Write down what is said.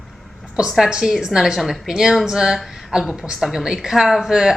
W postaci znalezionych pieniędzy, albo postawionej kawy,